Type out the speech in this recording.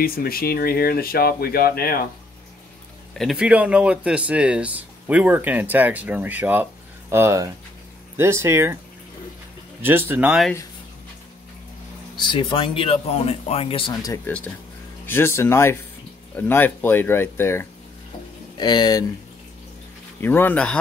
Piece of machinery here in the shop we got now. And if you don't know what this is, we work in a taxidermy shop. This here, just a knife. See if I can get up on it. Well, I guess I can take this down. It's just a knife blade right there. And you run the